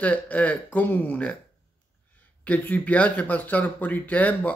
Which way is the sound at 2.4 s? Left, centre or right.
Centre.